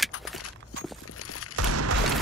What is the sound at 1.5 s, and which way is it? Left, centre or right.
Music, right.